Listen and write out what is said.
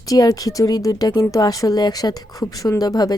আর খিচুড়ি দুইটা কিন্তু আসলে একসাথে খুব সুন্দরভাবে।